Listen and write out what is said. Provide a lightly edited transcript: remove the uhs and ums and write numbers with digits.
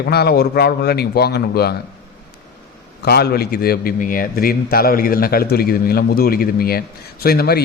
போனால் அதெல்லாம் ஒரு ப்ராப்ளம் இல்லை, நீங்கள் போங்கன்னு விடுவாங்க. கால் வலிக்குது அப்படிம்பீங்க, திடீர்னு தலை வலிக்குது, இல்லைன்னா கழுத்து வலிக்குதும்பீங்க, இல்லை முதுகு வலிக்குதும்பீங்க. ஸோ இந்த மாதிரி.